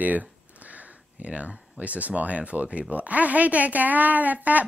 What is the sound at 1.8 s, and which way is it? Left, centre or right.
A woman's voice, right.